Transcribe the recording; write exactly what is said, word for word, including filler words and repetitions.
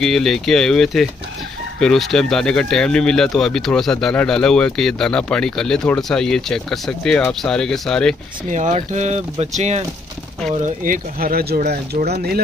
ये लेके आए हुए थे, फिर उस टाइम दाने का टाइम नहीं मिला, तो अभी थोड़ा सा दाना डाला हुआ है कि ये दाना पानी कर ले थोड़ा सा। ये चेक कर सकते हैं आप सारे के सारे। इसमें आठ बच्चे हैं और एक हरा जोड़ा है, जोड़ा नहीं।